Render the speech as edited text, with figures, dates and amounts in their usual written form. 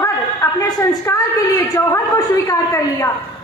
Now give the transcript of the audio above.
अपने संस्कार के लिए जौहर को स्वीकार कर लिया।